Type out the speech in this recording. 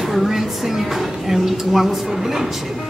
For rinsing and one was for bleaching.